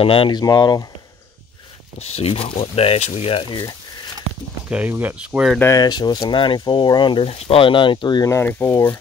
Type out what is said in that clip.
A 90s model. Let's see what dash we got here. Okay, we got the square dash, so it's a 94 under. It's probably 93 or 94.